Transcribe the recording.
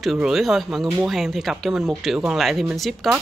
triệu thôi. Mọi người mua hàng thì cọc cho mình 1 triệu, còn lại thì mình ship code.